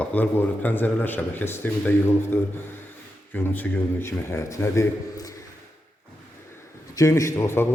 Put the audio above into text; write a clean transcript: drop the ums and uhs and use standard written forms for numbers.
Qapılar qoyulub, pəncərələr şəbəkə sistemi də yığılıbdır. Görüntüsü göründüyü kimi həyətinədir. Genişdir otaqlar.